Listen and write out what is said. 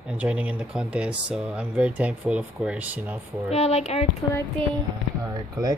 And joining in the contest. So I'm very thankful, of course, you know, for Yeah, like art collecting. Art.